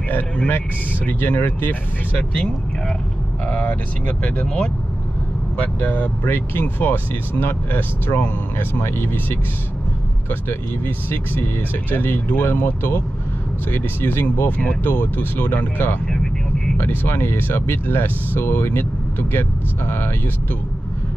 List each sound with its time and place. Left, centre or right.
1.0 s speech: left
3.4 s speech: left
5.6 s speech: left
6.2 s speech: left
11.1 s speech: left
14.8 s speech: left
16.1 s vehicle: centre
16.7 s speech: left